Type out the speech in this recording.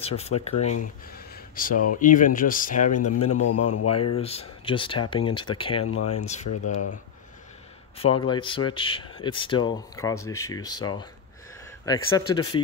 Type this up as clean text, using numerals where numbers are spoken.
Were flickering. So even just having the minimal amount of wires, just tapping into the CAN lines for the fog light switch, it still caused issues. So I accepted defeat.